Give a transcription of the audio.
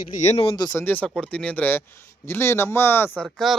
ಇಲ್ಲಿ ಏನು ಒಂದು ಸಂದೇಶ ಕೊಡ್ತೀನಿ ಅಂದರೆ, ಇಲ್ಲಿ ನಮ್ಮ ಸರ್ಕಾರ.